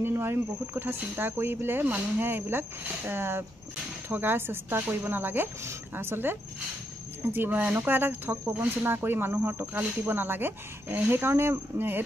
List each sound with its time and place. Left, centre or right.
0.0 s speech: right
7.3 s speech: right